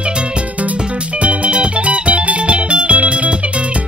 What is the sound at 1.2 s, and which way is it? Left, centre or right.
Music, right.